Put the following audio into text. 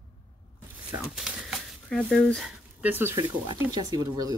So grab those. This was pretty cool. I think Jesse would really